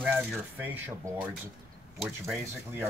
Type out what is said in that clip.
You have your fascia boards, which basically are